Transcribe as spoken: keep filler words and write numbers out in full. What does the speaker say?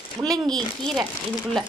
முள்ளங்கி கீரை இதுக்குள்ளே.